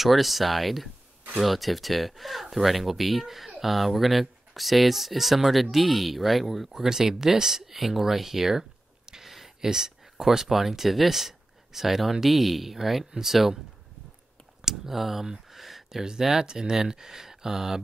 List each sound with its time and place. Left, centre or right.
0.0 s speech: centre
14.6 s speech: centre
15.5 s a sound: centre
16.0 s speech: centre